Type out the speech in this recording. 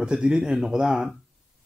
Muctadiliin ay noqdaan.